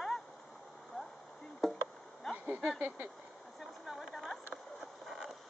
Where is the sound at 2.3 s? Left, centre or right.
Right.